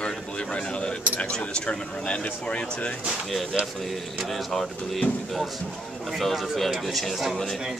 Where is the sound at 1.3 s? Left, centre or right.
Left.